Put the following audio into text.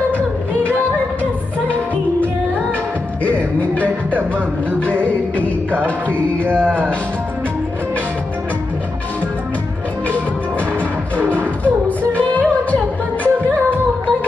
ఏమి పెట్ట బంధు బేటీ కాఫీయా. చెప్పొచ్చుగా.